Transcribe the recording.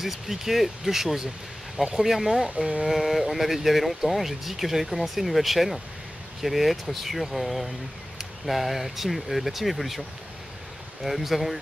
Expliquer deux choses. Alors premièrement, il y avait longtemps, j'ai dit que j'allais commencer une nouvelle chaîne qui allait être sur la Team Evolution. Nous avons eu